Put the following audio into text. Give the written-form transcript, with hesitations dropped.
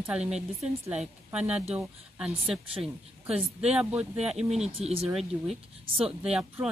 Medicines like Panadol and Septrin, because their immunity is already weak, so they are prone.